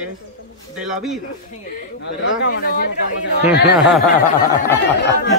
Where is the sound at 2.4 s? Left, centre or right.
Left.